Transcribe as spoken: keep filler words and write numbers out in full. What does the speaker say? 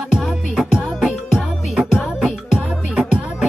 Papi, papi, papi, papi, papi, papi.